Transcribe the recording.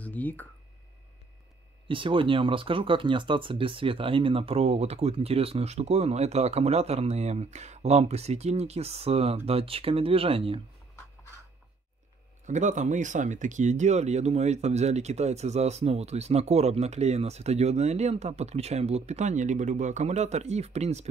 Geek. И сегодня я вам расскажу, как не остаться без света, а именно про вот такую вот интересную штуковину. Это аккумуляторные лампы-светильники с датчиками движения. Когда-то мы и сами такие делали, я думаю, это взяли китайцы за основу. То есть на короб наклеена светодиодная лента, подключаем блок питания, либо любой аккумулятор, и в принципе.